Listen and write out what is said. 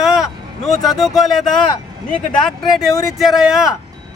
నువ్వు చదువుకోలేదా? నీకు డాక్టరేట్ ఎవరిచ్చారయ్యా?